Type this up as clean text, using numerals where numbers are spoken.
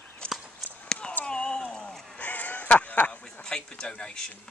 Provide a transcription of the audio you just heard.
With paper donations.